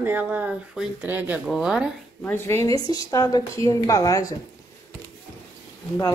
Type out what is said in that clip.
Ela foi entregue agora, mas vem nesse estado aqui a embalagem.